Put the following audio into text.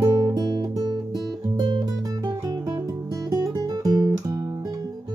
(no speech)